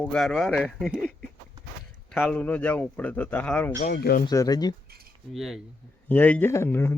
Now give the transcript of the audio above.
ઉગાર વારે ઠાલું ન જવું પડે તો સારું. કામ કેવાનું છે રજુ? યાઈ ગયા ને.